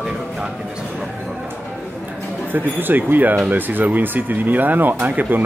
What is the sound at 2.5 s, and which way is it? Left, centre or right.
Speech, right.